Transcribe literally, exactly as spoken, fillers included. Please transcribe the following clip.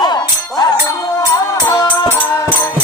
పాపము.